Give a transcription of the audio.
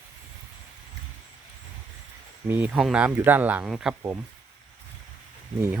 มีห้องน้ำอยู่ด้านหลังครับผม นี่